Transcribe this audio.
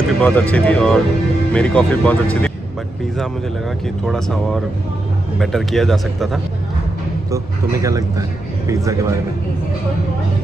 भी बहुत अच्छी थी और मेरी कॉफ़ी बहुत अच्छी थी, बट पिज़्ज़ा मुझे लगा कि थोड़ा सा और बेटर किया जा सकता था। तो तुम्हें क्या लगता है पिज़्ज़ा के बारे में?